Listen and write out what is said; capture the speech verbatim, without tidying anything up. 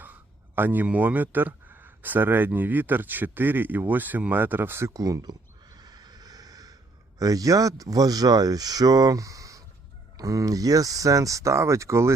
Анемометр, середній вітер чотири і вісім метра в секунду. Е, Я вважаю, що м, є сенс ставити, коли.